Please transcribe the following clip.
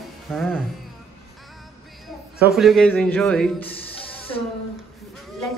Ah. So hopefully you guys enjoyed. So let